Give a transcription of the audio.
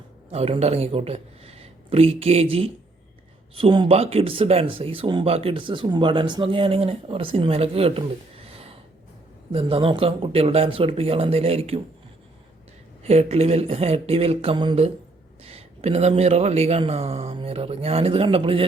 അവരുണ്ട് ഇറങ്ങിക്കോട്ടെ. Pre KG Zumba kids dance. ഈ Zumba kids, Zumba dance എന്നൊക്കെ ഞാനിങ്ങനെ ഓരോ സിനിമയിലൊക്കെ കേട്ടിട്ടുണ്ട്. ഇതെന്താ നോക്കാം, കുട്ടികളുടെ ഡാൻസ് പഠിപ്പിക്കാനുള്ള എന്തെങ്കിലും ആയിരിക്കും. ഹേർട്ടി welcome ഉണ്ട്. പിന്നെ ഇതാ മിറർ അല്ലേ കാണാ, മിറർ. ഞാനിത് കണ്ടപ്പോൾ.